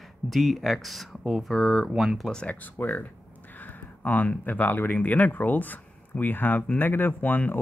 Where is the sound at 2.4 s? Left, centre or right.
Left.